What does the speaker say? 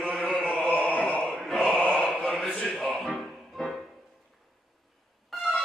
La Carmencita.